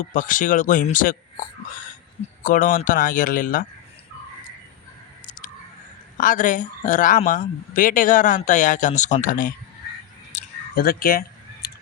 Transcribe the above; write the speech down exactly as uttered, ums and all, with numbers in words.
ಪಕ್ಷಿಗಳಿಗೂ ಹಿಂಸೆ ಕೊಡುವಂತನಾಗಿರಲಿಲ್ಲ. ಆದರೆ ರಾಮ ಬೇಟೆಗಾರ ಅಂತ ಯಾಕೆ ಅನ್ಸ್ಕೊತಾನೆ? ಇದಕ್ಕೆ.